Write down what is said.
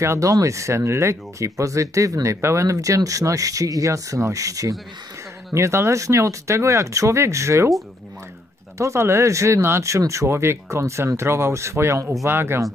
Świadomy sen, lekki, pozytywny, pełen wdzięczności i jasności. Niezależnie od tego, jak człowiek żył, to zależy, na czym człowiek koncentrował swoją uwagę.